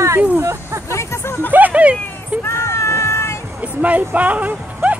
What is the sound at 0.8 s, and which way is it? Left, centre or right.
Speech, left.